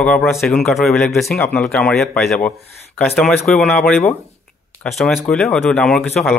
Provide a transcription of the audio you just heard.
টকাৰ পৰা চেগুন কাঠৰ এইবিলাক ড্ৰেছিং আপোনালোকে আমাৰ ইয়াত পাই যাব। কাষ্টমাইজ কৰি বনাব পাৰিব। কাষ্টমাইজ কৰিলে হয়তো দামৰ কিছু সাল।